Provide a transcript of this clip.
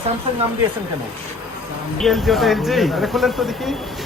Samsung নাম দিয়েছেন কেন? এলজি, ওটা এলজি, এটা খুলেন তো দেখি।